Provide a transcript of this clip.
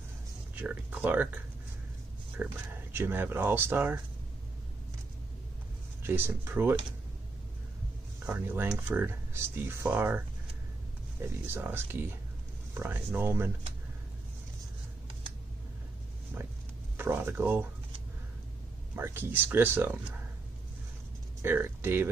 Jerry Clark, Jim Abbott All-Star, Jason Pruitt, Carney Langford, Steve Farr, Eddie Zosky, Brian Nolman, Mike Prodigal, Marquise Grissom, Eric Davis.